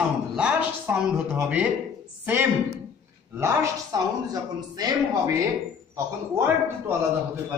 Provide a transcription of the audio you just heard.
Last sound হতে হবে same. Last sound যখন সেম হবে তখন ওয়ার্ড দুটো আলাদা হতে পারে।